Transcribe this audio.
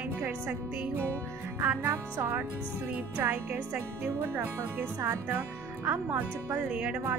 कर सकते हो एंड आप short sleeve try कर सकते हो रफल के साथ। आप मल्टीपल लेयर वाले।